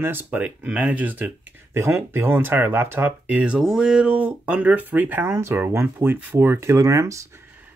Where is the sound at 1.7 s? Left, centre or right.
Right; by 3.6 s centre.